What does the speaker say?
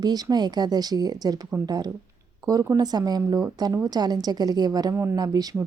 భీష్మ ఏకాదశి జరుపుకుంటారు. కోరుకున్న సమయంలో తనువు చాలించగలిగే వరం ఉన్న భీష్ముడు.